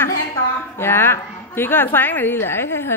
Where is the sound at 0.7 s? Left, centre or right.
Left.